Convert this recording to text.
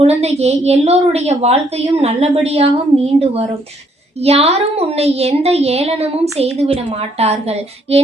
குழந்தையே, எல்லோருடைய வாழ்க்கையும் நல்லபடியாக மீண்டு வரும். யாரும் உன்னை எந்த ஏளனமும் செய்துவிட மாட்டார்கள்.